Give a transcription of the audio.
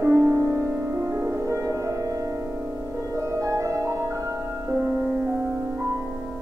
(no speech)